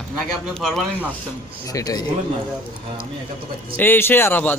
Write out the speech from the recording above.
নাকি আপনি ফরমালিন মারছেন? সেটাই। এই সেই আরাফাত।